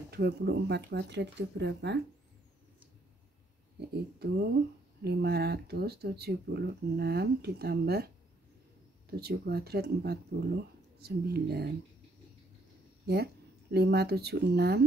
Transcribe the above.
24 kuadrat itu berapa? Yaitu 576 ditambah 7 kuadrat 49. Ya, 576.